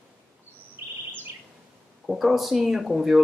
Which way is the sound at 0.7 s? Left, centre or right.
Right.